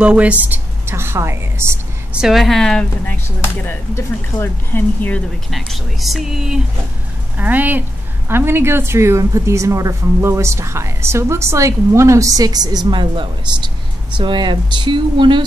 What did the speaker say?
Lowest to highest. So I have, and actually let me get a different colored pen here that we can actually see. All right, I'm going to go through and put these in order from lowest to highest. So it looks like 106 is my lowest. So I have two 106.